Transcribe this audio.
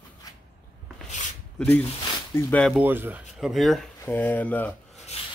But these bad boys are up here, and